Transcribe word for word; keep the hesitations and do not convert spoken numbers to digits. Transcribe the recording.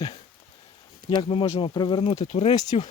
Як ми можемо привернути туристів.